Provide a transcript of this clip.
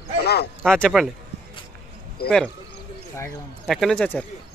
చెప్పండి, పేరు, ఎక్కడి నుంచి వచ్చారు?